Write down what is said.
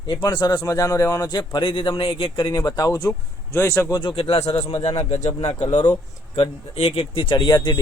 એ પણ સરસ મજાનો રહેવાનો છે. ફરીથી તમને એક એક કરીને બતાવું છું. જોઈ શકો છો કેટલા સરસ મજાના ગજબના કલરો, એક એકથી ચડિયાતી.